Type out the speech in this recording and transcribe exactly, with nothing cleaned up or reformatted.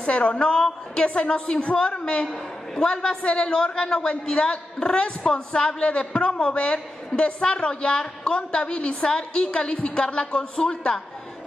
O no, que se nos informe cuál va a ser el órgano o entidad responsable de promover, desarrollar, contabilizar y calificar la consulta.